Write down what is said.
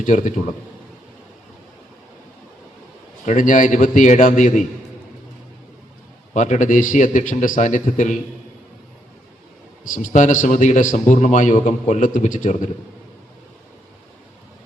ചേർത്തിട്ടുള്ളത്. കഴിഞ്ഞ 27-ാം തീയതി പാർട്ടിയുടെ ദേശീയ അധ്യക്ഷന്റെ സാന്നിധ്യത്തിൽ സംസ്ഥാന സമിതിയുടെ സമ്പൂർണ്ണമായ യോഗം കൊല്ലത്ത് വെച്ച് ചേർന്നിരുന്നു.